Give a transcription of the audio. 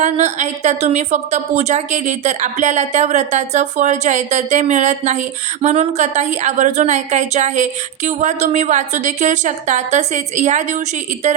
न ऐकता तुम्ही फक्त पूजा केली तर आपल्याला त्या व्रताचं फळ जे आहे तर ते मिळत नाही. म्हणून कथाही आवर्जून ऐकायची आहे किंवा तुम्ही वाचू देखील शकता. तसेच या दिवशी इतर.